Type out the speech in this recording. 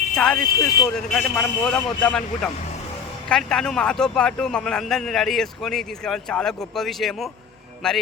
చాలా రిస్క్ తీసుకోవద్దు, ఎందుకంటే మనం పోదాం వద్దాం అనుకుంటాం, కానీ తను మాతో పాటు మమ్మల్ని అందరినీ రెడీ చేసుకొని తీసుకురావడం చాలా గొప్ప విషయము. మరి.